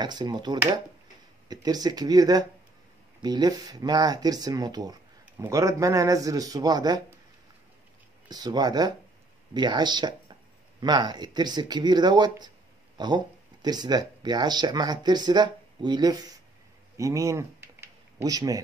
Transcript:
عكس الموتور ده، الترس الكبير ده بيلف مع ترس الموتور. مجرد ما أنا انزل الصباع ده، الصباع ده بيعشق مع الترس الكبير دوت اهو، الترس ده بيعشق مع الترس ده ويلف يمين وشمال.